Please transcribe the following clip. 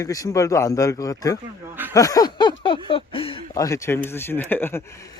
그 신발도 안 닳을 것 같아요? 그럼요. 아, 재밌으시네.